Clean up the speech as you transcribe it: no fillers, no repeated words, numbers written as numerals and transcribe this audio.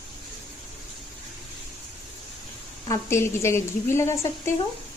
आप तेल की जगह घी भी लगा सकते हो।